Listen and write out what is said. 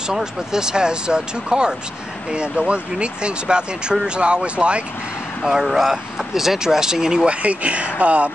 Cylinders, but this has two carbs. And one of the unique things about the Intruders that I always like, or is interesting anyway,